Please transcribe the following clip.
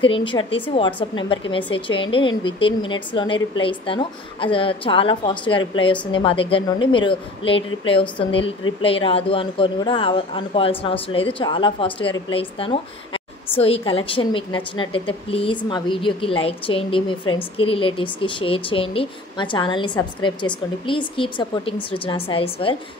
Screen shot తీసి WhatsApp నెంబర్కి message చేయండి. నేను విత్ ఇన్ మినిట్స్లోనే రిప్లై ఇస్తాను. చాలా ఫాస్ట్గా రిప్లై వస్తుంది మా దగ్గర నుండి. మీరు లేట్ రిప్లై వస్తుంది, రిప్లై రాదు అనుకొని కూడా అనుకోవాల్సిన అవసరం లేదు. చాలా ఫాస్ట్గా రిప్లై ఇస్తాను. సో ఈ కలెక్షన్ మీకు నచ్చినట్టయితే ప్లీజ్ మా వీడియోకి లైక్ చేయండి, మీ ఫ్రెండ్స్కి రిలేటివ్స్కి షేర్ చేయండి, మా ఛానల్ని సబ్స్క్రైబ్ చేసుకోండి. Please keep supporting Srujana Sarees World.